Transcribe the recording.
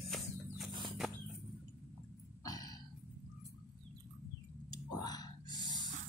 Wah.